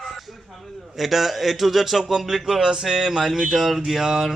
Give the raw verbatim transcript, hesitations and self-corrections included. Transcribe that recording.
এটা এ to Z সব complete করা আছে, mile metre, gear.